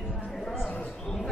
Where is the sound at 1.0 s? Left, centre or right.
Centre.